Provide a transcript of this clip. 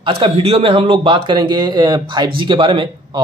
आज का वीडियो में हम लोग बात करेंगे 5G के बारे में।